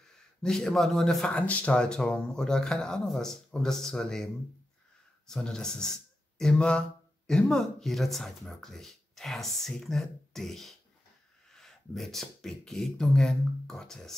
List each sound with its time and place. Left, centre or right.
0.4 s speech: centre
1.4 s speech: left
1.8 s speech: centre